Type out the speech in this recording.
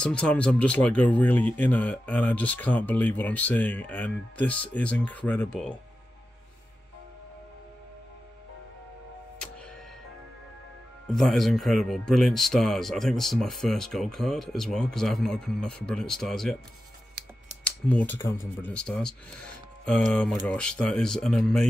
Sometimes I'm just like go really inner and I just can't believe what I'm seeing, and this is incredible. That is incredible. Brilliant Stars. I think this is my first gold card as well, because I haven't opened enough for Brilliant Stars yet. More to come from Brilliant Stars. Oh my gosh, that is an amazing.